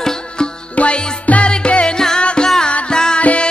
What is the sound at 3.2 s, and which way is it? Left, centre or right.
Music, left.